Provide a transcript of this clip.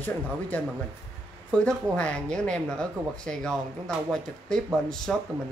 Số điện thoại phía trên màn hình. Phương thức mua hàng, những anh em nào ở khu vực Sài Gòn chúng ta qua trực tiếp bên shop tụi mình.